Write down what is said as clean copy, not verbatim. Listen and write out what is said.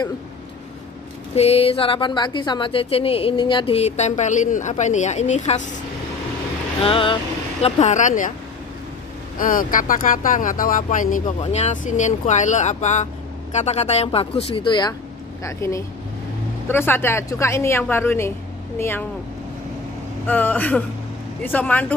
Di sarapan pagi sama Cece nih, ininya ditempelin apa ini ya? Ini khas Lebaran ya. Kata-kata nggak tahu apa ini, pokoknya Sinen Kuaile apa kata-kata yang bagus gitu ya, kayak gini. Terus ada juga ini yang baru nih, ini yang iso mantu.